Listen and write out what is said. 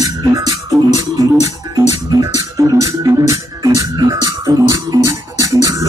(no speech)